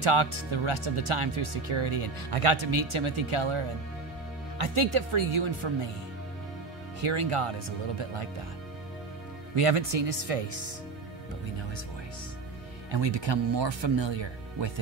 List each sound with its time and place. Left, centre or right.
0.0 s speech: right
7.0 s speech: right
9.6 s speech: right
12.9 s speech: right